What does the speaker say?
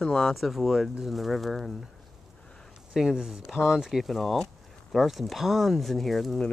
And lots of woods and the river, and seeing this is a pondscape and all, there are some ponds in here that I'm going